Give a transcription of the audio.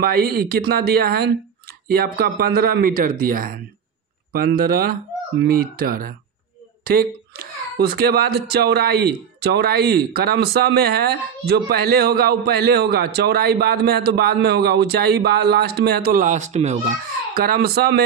लंबाई कितना दिया है, ये आपका 15 मीटर दिया है, 15 मीटर, ठीक। उसके बाद चौड़ाई, चौड़ाई क्रमशः में है, जो पहले होगा वो पहले होगा, चौड़ाई बाद में है तो बाद में होगा, ऊंचाई लास्ट में है तो लास्ट में होगा। क्रमशः में।